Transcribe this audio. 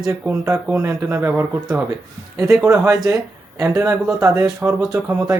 যে কোনটা কোন অ্যান্টেনা ব্যবহার করতে হবে। এতে করে হয় যে অ্যান্টেনাগুলো তাদের সর্বোচ্চ ক্ষমতায়।